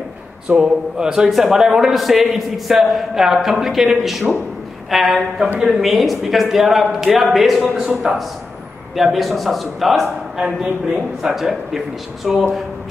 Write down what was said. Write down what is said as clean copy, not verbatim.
So but I wanted to say it's a complicated issue, and complicated means because they are based on the suttas. They are based on such suttas, and they bring such a definition. So